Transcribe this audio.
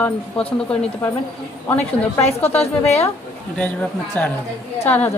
পছন্দ করে নিতে পারবেন, অনেক সুন্দর। প্রাইস কত আসবে ভাইয়া? এটা আসবে আপনার 4000। 4000।